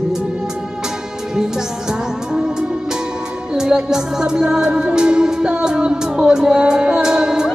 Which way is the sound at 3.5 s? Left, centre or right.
Centre.